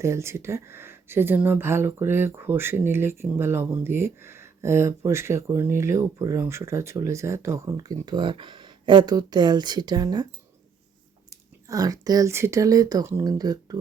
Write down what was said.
তেল ছিটায়, সেজন্য ভালো করে ঘষে নিলে কিংবা লবণ দিয়ে পরিষ্কার করে নিলে উপরের অংশটা চলে যায়, তখন কিন্তু আর এত তেল ছিটায় না। আর তেল ছিটালে তখন কিন্তু একটু।